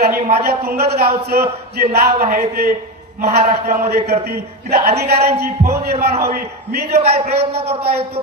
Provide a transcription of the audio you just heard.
आणि माझ्या तुंगत गावचं जे नाव आहे ते महाराष्ट्रामध्ये करतील. तिथे अधिकाऱ्यांची फौज निर्माण व्हावी. मी जो काही प्रयत्न करतो आहे तो.